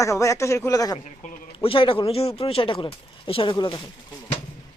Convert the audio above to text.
দেখাবো ভাই, একটা শাড়ি খুলে দেখান। ওই শাড়িটা খুলুন, ওই যে উপরের শাড়িটা খুলেন, এই শাড়িটা খুলে দেখান।